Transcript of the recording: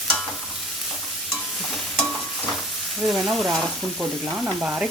இது வேணால் ஒரு அரை ஸ்பூன் போட்டுக்கலாம். நம்ம.